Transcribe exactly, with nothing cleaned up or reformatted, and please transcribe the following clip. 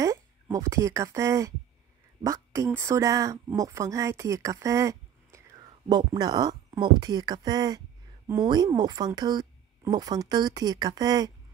Một thìa cà phê, baking soda một phần hai thìa cà phê, bột nở một thìa cà phê, muối một phần thư một phần tư thìa cà phê.